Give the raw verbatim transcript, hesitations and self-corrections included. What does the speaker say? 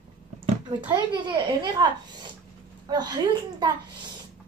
Бид хоёр нэрээ энийгээ хоёуландаа.